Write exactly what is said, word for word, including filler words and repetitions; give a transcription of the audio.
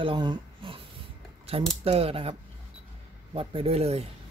ลอง ใช้มิเตอร์นะครับ วัดไปด้วยเลย